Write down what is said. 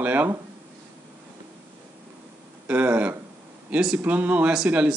Esse plano não é serializado.